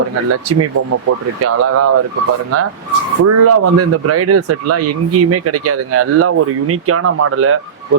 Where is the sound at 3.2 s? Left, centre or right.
Right.